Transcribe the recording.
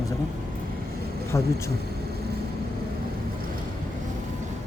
사람? 박유천.